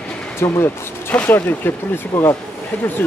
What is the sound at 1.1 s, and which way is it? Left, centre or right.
Speech, left.